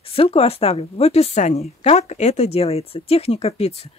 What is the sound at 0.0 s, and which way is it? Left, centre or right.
Speech, left.